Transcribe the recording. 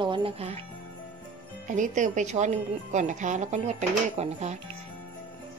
ร้อนนะคะ อันนี้เติมไปช้อนหนึ่งก่อนนะคะ แล้วก็นวดไปเรื่อยก่อนนะคะ